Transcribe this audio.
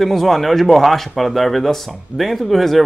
Temos um anel de borracha para dar vedação. Dentro do reservatório